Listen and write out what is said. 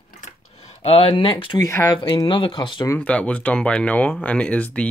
Next we have another custom that was done by Noah, and it is the